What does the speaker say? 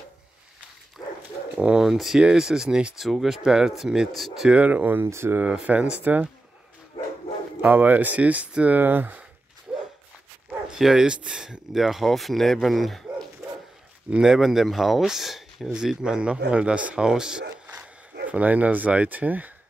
Und hier ist es nicht zugesperrt mit Tür und Fenster, aber es ist, hier ist der Hof neben dem Haus. Hier sieht man nochmal das Haus von einer Seite.